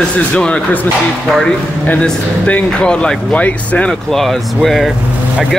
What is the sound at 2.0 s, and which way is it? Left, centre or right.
Speech, centre.